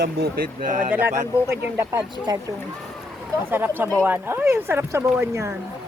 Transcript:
Ang bukid na Oh, dalagang bukid yung lapad si Tachong. Masarap sa bawan. Ay, ang sarap sa bawan yan.